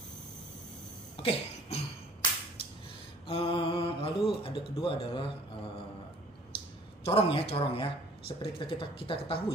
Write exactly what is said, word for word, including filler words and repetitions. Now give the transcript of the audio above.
Oke. Uh, lalu ada kedua adalah uh, corong ya, corong ya. Seperti kita kita, kita ketahui.